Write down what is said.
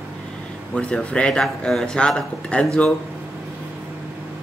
Morgen is vrijdag, zaterdag komt Enzo.